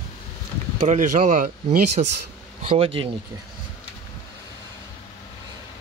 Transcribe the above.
Пролежала месяц в холодильнике.